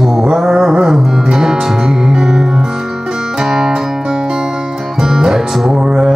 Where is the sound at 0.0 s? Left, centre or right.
Centre.